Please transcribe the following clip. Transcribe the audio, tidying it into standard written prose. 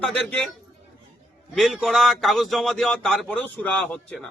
তাদেরকে মেল করা, কাগজ জমা দেওয়া, তারপরেও সুরাহা হচ্ছে না।